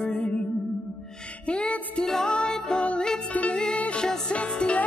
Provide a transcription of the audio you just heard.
It's delightful, it's delicious, it's